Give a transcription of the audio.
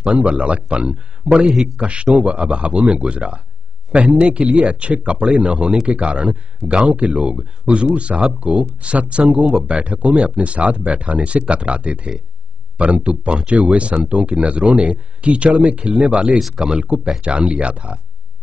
बचपन व लड़कपन बड़े ही कष्टों व अभावों में गुजरा। पहनने के लिए अच्छे कपड़े न होने के कारण गांव के लोग हुजूर साहब को सत्संगों व बैठकों में अपने साथ बैठाने से कतराते थे, परंतु पहुंचे हुए संतों की नजरों ने कीचड़ में खिलने वाले इस कमल को पहचान लिया था।